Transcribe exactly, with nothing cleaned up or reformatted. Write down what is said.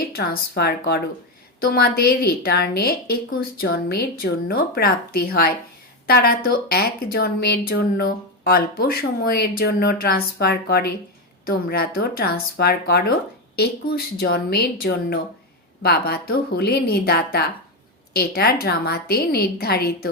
Transfer করো। তোমাদের রিটার্নে একুশ জন্মের জন্য প্রাপ্তি হয়। তারা তো এক জন্মের জন্য, অল্প সময়ের জন্য ট্রান্সফার করে। তোমরা তো ট্রান্সফার করো একুশ জন্মের জন্য। বাবা তো হলেনই দাতা। এটা ড্রামাতে নির্ধারিত।